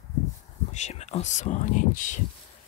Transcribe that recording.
Musimy osłonić.